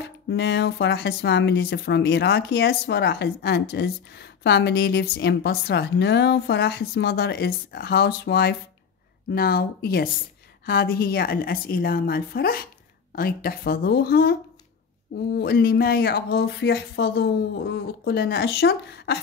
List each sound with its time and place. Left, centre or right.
0.0 s a woman's voice: left